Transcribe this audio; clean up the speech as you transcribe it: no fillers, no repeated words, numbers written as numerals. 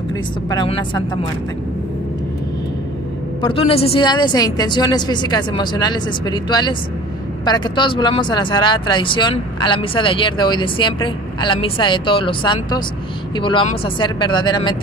Cristo para una santa muerte. Por tus necesidades e intenciones físicas, emocionales, espirituales, para que todos volvamos a la sagrada tradición, a la misa de ayer, de hoy, de siempre, a la misa de todos los santos, y volvamos a ser verdaderamente.